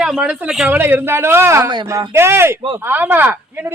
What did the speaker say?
மனசுல கவலை இருந்தாலும் ஆமா, அம்மா. டேய், ஆமா, என்னுடைய.